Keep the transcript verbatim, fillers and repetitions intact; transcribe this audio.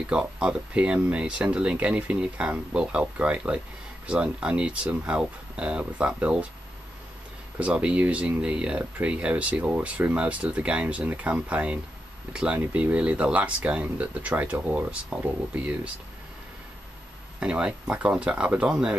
Got, either P M me, send a link, anything you can will help greatly, because I, I need some help uh, with that build, because I'll be using the uh, pre-Heresy Horus through most of the games in the campaign. It'll only be really the last game that the Traitor Horus model will be used. Anyway, back on to Abaddon. There.